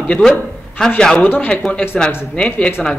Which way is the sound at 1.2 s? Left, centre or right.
Left.